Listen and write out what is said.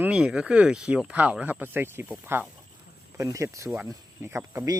นี่ก็คือขี้บักพร้าวนะครับเพิ่นใส่ขี้บักพร้าว เพิ่นเฮ็ดสวนนี่ครับกระบี้